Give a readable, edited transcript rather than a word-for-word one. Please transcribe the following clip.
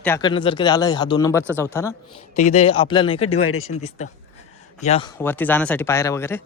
त्याकडनं जर कधी आलं हा 2 नंबरचा चौथा ना, तर इथे आपल्याला नाही का डिवायडेशन दिसतं या वरती जाण्यासाठी पायऱ्या वगैरे.